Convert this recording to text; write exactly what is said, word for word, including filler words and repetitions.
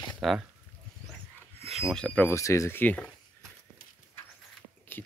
Tá? Deixa eu mostrar pra vocês aqui. Aqui.